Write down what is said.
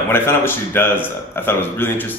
When I found out what she does, I thought it was really interesting.